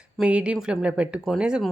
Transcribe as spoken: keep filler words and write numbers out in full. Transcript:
Medium ఫ్లేమ్లో పెట్టుకొని.